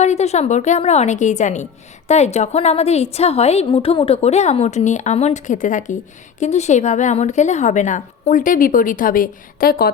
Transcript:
উপকারিতা সম্পর্কে আমরা অনেকেই জানি। তাই যখন আমাদের ইচ্ছা হয় মুঠো মুঠো করে আমন্ড খেতে থাকি, কিন্তু সেইভাবে আমন্ড খেলে হবে না, উল্টে বিপরীত হবে। তাই।